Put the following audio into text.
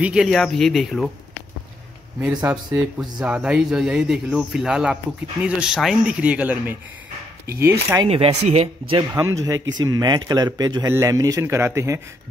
अभी के लिए आप ये देख लो, मेरे हिसाब से कुछ ज़्यादा ही जो यही देख लो, फिलहाल आपको कितनी जो शाइन दिख रही है कलर में। ये शाइन वैसी है जब हम जो है किसी मैट कलर पे जो है लैमिनेशन कराते हैं।